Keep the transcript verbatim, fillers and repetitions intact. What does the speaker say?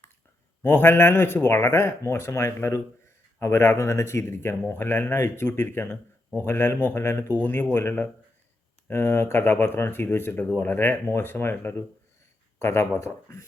മോഹൻലാലിനെ വെച്ച് വളരെ മോശമായിട്ടുള്ളൊരു അപരാധം തന്നെ ചെയ്തിരിക്കുകയാണ്. മോഹൻലാലിനെ അഴിച്ചു വിട്ടിരിക്കുകയാണ്. മോഹൻലാൽ മോഹൻലാലിന് തോന്നിയ പോലെയുള്ള കഥാപാത്രമാണ് ചെയ്തു വെച്ചിട്ടുള്ളത്. വളരെ മോശമായിട്ടുള്ളൊരു കഥാപാത്രം.